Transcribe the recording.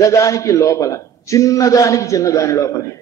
పెద్దదానికి లోపల, చిన్నదానికి చిన్నదాని లోపల.